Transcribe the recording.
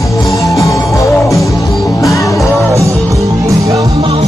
Oh, my Lord, come on.